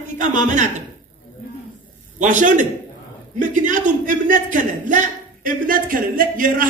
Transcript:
ደቂቃ ማመን አለብን። ዋሻው እንዴ? ምክንያቱም እምነት ከሌለ የረሃ